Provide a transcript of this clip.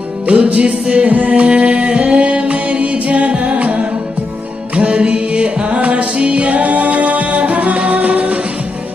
तुझसे है मेरी जाना घर ये आशियां।